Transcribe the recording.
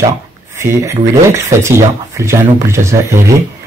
في الولايات الفتية في الجنوب الجزائري.